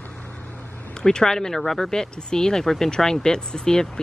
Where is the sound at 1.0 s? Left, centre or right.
Centre.